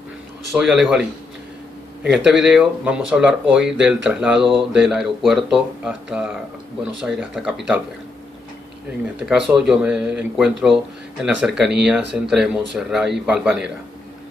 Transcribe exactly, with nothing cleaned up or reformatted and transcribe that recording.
Soy Alejo Ali. En este video vamos a hablar hoy del traslado del aeropuerto hasta Buenos Aires, hasta Capital. En este caso yo me encuentro en las cercanías entre Monserrat y Balvanera.